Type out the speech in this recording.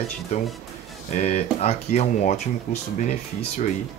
Então, aqui é um ótimo custo-benefício aí.